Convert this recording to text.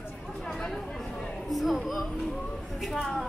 Sawa.